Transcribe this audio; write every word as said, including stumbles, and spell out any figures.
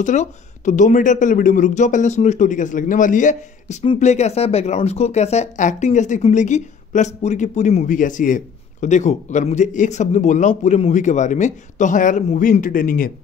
सोच रहे हो तो दो मिनट पहले वीडियो में रुक जाओ, पहले सुन लो स्टोरी कैसे लगने वाली है, स्क्रीन प्ले कैसा है, बैकग्राउंड स्कोर कैसा है, एक्टिंग कैसी देखने मिलेगी, प्लस पूरी की पूरी मूवी कैसी है। तो देखो, अगर मुझे एक शब्द में बोलना हो पूरे मूवी के बारे में तो हाँ यार, मूवी इंटरटेनिंग है।